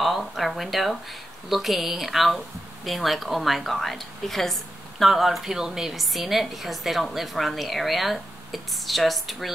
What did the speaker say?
Our window, looking out, being like, oh my God, because not a lot of people may have seen it because they don't live around the area. It's just really